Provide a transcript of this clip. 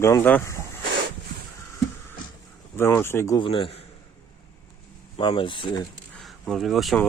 Wygląda. Wyłącznik główny mamy z możliwością.